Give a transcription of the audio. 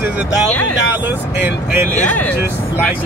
Is $1,000, and it's just like.